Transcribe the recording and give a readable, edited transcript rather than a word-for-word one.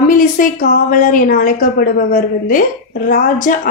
தமிழிசை காவலர் என அழைக்கப்படுபவர் வந்து ராஜ.